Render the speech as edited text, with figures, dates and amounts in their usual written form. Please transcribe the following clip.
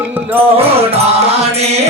நானே.